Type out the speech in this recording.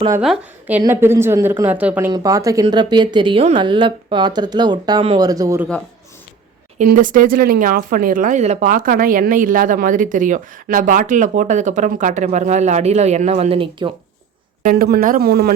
தான் எண்ணெய் பிரிஞ்சு வந்திருக்குன்னு அர்த்தம். இப்போ நீங்கள் பார்த்தா கிண்டுறப்பயே தெரியும், நல்ல பாத்திரத்தில் ஒட்டாமல் வருது ஊறுகாய். இந்த ஸ்டேஜில் நீங்கள் ஆஃப் பண்ணிடலாம். இதில் பார்க்கனா எண்ணெய் இல்லாத மாதிரி தெரியும். நான் பாட்டிலில் போட்டதுக்கப்புறம் காட்டுறேன் பாருங்கள், அதில் அடியில் எண்ணெய் வந்து நிற்கும். 2 மணி நேரம் 3 மணி.